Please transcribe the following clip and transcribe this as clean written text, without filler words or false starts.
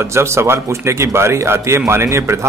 जब सवाल पूछने की बारी आती है माननीय प्रधान।